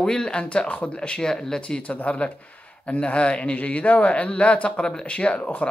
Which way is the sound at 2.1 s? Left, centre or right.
Left.